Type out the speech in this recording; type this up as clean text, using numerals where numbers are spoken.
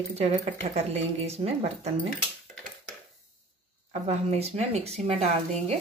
एक जगह इकट्ठा कर लेंगे इसमें बर्तन में। अब हम इसमें मिक्सी में डाल देंगे।